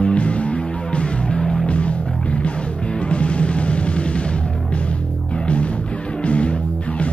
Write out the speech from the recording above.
(no speech)